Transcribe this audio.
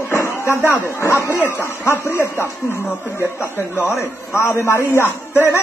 Candado, aprieta, aprieta, aprieta, señores. Ave María, tremendo.